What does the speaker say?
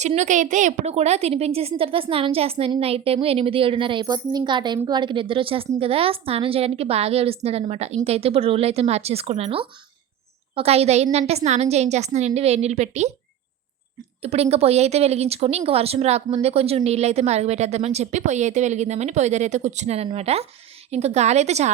చిన్నుకైతే ఎప్పుడు కూడా తినిపించేసిన తర్వాత స్నానం చేస్తున్నాను. నైట్ టైము 8, 7:30 అయిపోతుంది. ఇంకా ఆ టైంకి వాడికి నిద్ర వచ్చేస్తుంది కదా, స్నానం చేయడానికి బాగా ఏడుస్తున్నాడు అనమాట. ఇంకైతే ఇప్పుడు రూల్ అయితే మార్చేసుకున్నాను. ఒక 5 అయిందంటే స్నానం చేయించేస్తున్నానండి వేడి నీళ్ళు పెట్టి. ఇప్పుడు ఇంకా పొయ్యి అయితే వెలిగించుకొని ఇంకా వర్షం రాకముందే కొంచెం నీళ్ళు అయితే మరగబెట్టేద్దామని చెప్పి పొయ్యి అయితే వెలిగిందామని పొయ్యి దగ్గర అయితే కూర్చున్నాను అనమాట. ఇంకా గాలి అయితే చాలా.